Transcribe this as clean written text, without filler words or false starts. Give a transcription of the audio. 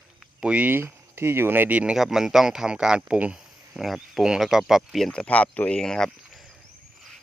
ปุ๋ยที่อยู่ในดินนะครับ มันต้องทำการปรุงนะครับ ปรุงแล้วก็ปรับเปลี่ยนสภาพตัวเองนะครับ